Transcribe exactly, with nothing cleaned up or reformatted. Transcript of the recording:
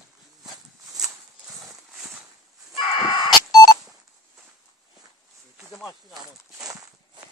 Închide mașina, mă.